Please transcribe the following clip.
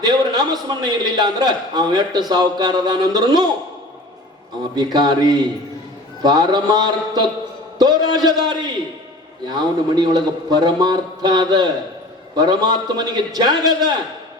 ದೇವರ ನಾಮಸ್ಮರಣೆ ಇರಲಿಲ್ಲ ಅಂದ್ರೆ ಅವ ಎಷ್ಟು ಸಾಹುಕಾರದಾನಂದ್ರೂ ಅವ ಬಿಕಾರಿ. ಪಾರಮಾರ್ಥ ತೋರಾಜದಾರಿ. ಯಾವನ ಮನಿಯೊಳಗ ಪರಮಾರ್ಥ ಅದ, ಪರಮಾತ್ಮನಿಗೆ ಜಾಗದ.